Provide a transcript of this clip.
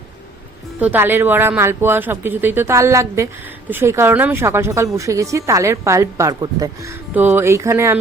তো তালের বড়া, মালপোয়া সব কিছুতেই তো তাল লাগবে, তো সেই কারণে আমি সকাল সকাল বসে গেছি তালের পাল্প বার করতে। তো এইখানে আমি